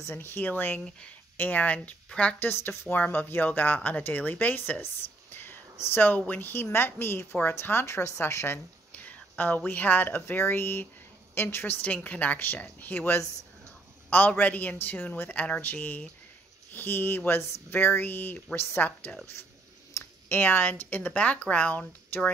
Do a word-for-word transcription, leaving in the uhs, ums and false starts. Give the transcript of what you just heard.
In healing and practiced a form of yoga on a daily basis. So when he met me for a Tantra session, uh, we had a very interesting connection. He was already in tune with energy. He was very receptive. And in the background, during